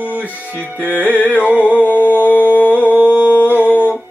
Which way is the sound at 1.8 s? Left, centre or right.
Left.